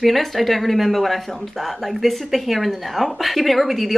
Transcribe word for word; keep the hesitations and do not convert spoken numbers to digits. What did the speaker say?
To be honest, I don't really remember when I filmed that. Like, this is the here and the now. Keeping it real with you, the